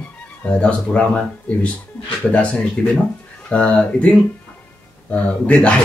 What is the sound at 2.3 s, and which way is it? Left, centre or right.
Speech, centre.